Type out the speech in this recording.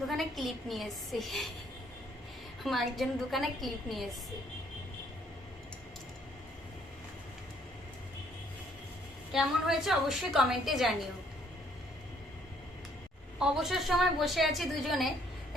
দোকানে ক্লিপ নিয়ে এসেছি, মায়ের জন্য দোকানে ক্লিপ নিয়ে এসেছি। কেমন হয়েছে অবশ্যই কমেন্টে জানিও। অবসর সময় বসে আছি দুজনে।